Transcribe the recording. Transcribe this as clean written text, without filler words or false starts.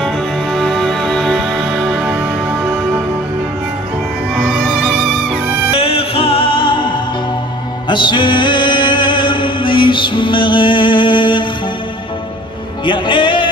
השם ישמרך. יאר.